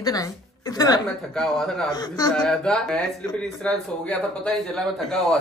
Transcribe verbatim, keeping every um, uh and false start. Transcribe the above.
इधर आए, इधर। मैं थका हुआ था, रात को आया था मैं, इसलिए फिर इस तरह सो गया था, पता नहीं चला, मैं थका हुआ।